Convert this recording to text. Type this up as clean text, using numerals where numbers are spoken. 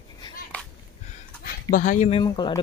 Bahaya memang kalau ada.